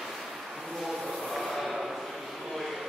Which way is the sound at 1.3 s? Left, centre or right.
Centre.